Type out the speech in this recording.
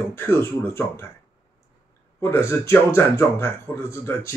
种特殊的状态，或者是交战状态，或者是在。